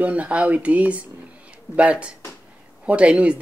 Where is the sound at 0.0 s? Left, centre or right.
Centre.